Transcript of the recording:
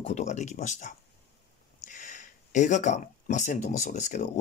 ことができました。映画館、まあ、銭湯もそうですけど、